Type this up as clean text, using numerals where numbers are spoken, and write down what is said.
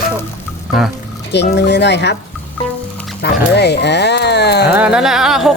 อ่ะ เก่งมือหน่อยครับ ตักเลยเออ นั่นแหละอ่ะ